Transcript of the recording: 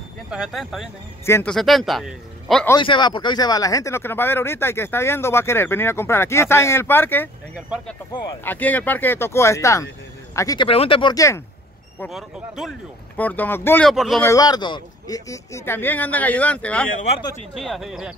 170 vienen. 170. Sí. Hoy se va, porque hoy se va. La gente lo que nos va a ver ahorita y que está viendo va a querer venir a comprar. Aquí están en el parque. En el parque de Tocoa. Aquí en el parque de Tocoa están. Sí. Aquí que pregunten por quién. Por Obdulio. Por don Obdulio, por don Eduardo. Y también andan ayudantes, ¿va? Y Eduardo Chinchilla, sí.